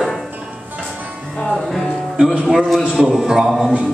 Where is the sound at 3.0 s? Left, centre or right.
Centre.